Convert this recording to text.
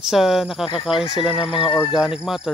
Sa nakakakain sila ng mga organic matter.